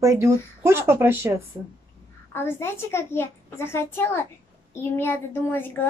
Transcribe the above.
Пойдет. Хочешь попрощаться? А вы знаете, как я захотела, и у меня додумалась голова.